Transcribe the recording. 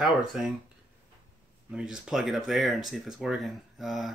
Power thing. Let me just plug it up there and see if it's working.